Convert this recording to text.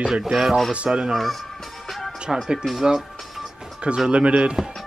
These are dead all of a sudden, are trying to pick these up because they're limited.